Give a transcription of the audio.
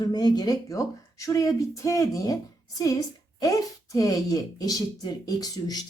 Gerek yok. Şuraya bir t deyin. Siz ft'yi eşittir eksi 3.